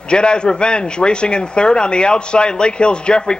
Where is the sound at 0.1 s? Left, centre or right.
Left.